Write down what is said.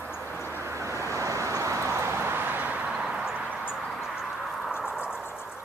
(no speech)